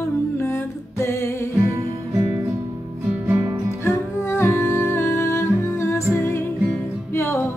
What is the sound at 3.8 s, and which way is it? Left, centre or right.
Music, left.